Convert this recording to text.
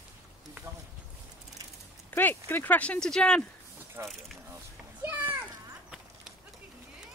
Quick, gonna crash into Jan.